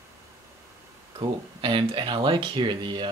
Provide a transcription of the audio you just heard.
Cool. And I like here the